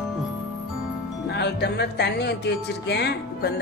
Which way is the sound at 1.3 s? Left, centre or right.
Left.